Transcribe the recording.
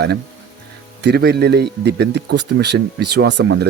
തിരുവല്ലയിലെ the Pentecost mission വിശ്വാസ മന്ദിരത്തിൽ.